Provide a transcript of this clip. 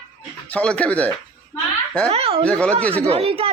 Chocolate খাবি তই? হে, পিছে গলত কি হৈছে ক?